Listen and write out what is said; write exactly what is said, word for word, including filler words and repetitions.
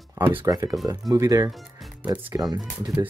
Obvious graphic of the movie there. Let's get on into this.